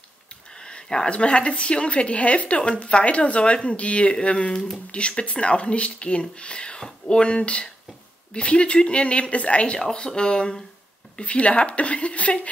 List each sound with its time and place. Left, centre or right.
0.7 s a woman's voice: left
9.8 s a woman's voice: centre